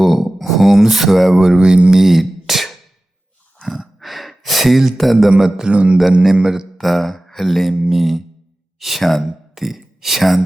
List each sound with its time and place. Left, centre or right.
0.0 s speech: centre
1.4 s speech: centre
3.7 s sigh: centre
4.9 s speech: centre
5.4 s a man's voice: centre
6.7 s a sound: centre
7.9 s speech: centre